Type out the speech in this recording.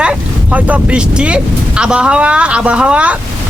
হয়তো বৃষ্টি, আবহাওয়া।